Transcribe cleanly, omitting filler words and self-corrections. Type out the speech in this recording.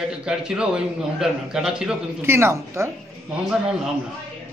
গাড়ি ছিল, ওই মোহামেডান কাটা ছিল, কিন্তু কি নাম তার? মোহামেডান নাম না।